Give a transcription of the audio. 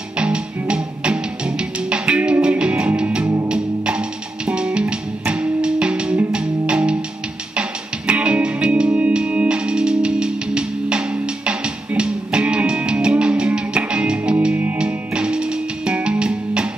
(no speech)